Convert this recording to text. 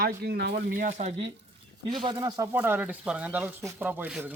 King நாவல், Miyazaki. இது பார்த்தீங்கன்னா சப்போட்டா வெரைட்டிஸ் பாருங்கள், இந்த அளவுக்கு சூப்பராக போயிட்டு இருக்கு.